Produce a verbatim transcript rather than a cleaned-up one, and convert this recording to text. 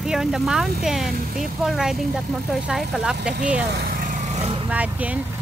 Here on the mountain, people riding that motorcycle up the hill. Can you imagine?